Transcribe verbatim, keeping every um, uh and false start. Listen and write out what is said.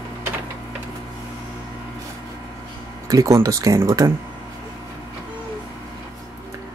Click on the scan button.